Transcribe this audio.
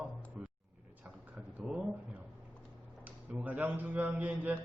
고유수용기를 자극하기도 해요. 그리고 가장 중요한 게 이제